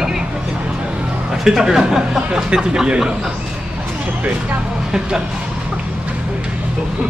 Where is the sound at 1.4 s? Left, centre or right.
Centre.